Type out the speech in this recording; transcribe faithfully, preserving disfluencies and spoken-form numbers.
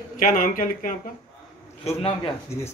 क्या नाम क्या लिखते हैं आपका? शुभ नाम क्या? दिनेश।